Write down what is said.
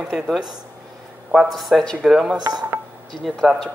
42,47 gramas de nitrato de